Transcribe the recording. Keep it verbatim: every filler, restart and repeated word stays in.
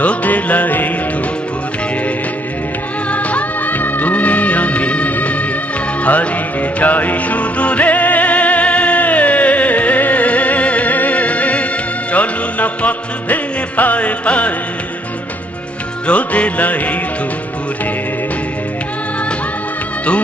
রোদেলা এই দুপুরে তুমি আমি হারিয়ে যাই সুদূরে। চলো না পথ ভেঙে পায়ে পায়ে রোদেলা এই দুপুরে।